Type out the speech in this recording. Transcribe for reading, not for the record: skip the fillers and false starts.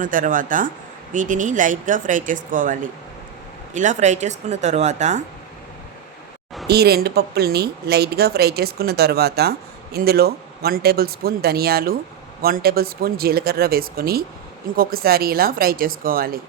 తర్వాత వీటిని లైట్గా ఫ్రై చేసుకోవాలి. ఇలా ఫ్రై చేసుకున్న తర్వాత ఈ రెండు పప్పుల్ని లైట్గా ఫ్రై చేసుకున్న తర్వాత ఇందులో 1 టేబుల్ స్పూన్ ధనియాలు, 1 టేబుల్ స్పూన్ జీలకర్ర వేసుకుని ఇంకొకసారి ఇలా ఫ్రై చేసుకోవాలి.